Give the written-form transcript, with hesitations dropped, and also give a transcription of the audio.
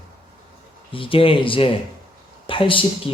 이게 이제 80기.